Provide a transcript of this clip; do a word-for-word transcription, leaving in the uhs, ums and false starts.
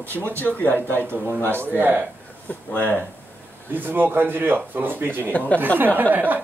気持ちよくやりたいと思いまして。えリズムを感じるよ、そのスピーチに。本当ですか。